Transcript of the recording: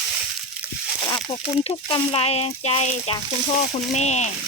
กราบขอบคุณทุกกำลังใจจากคุณพ่อคุณแม่